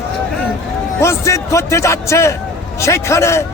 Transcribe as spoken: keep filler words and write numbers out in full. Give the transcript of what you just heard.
মসজিদ করতে যাচ্ছে, সেখানে।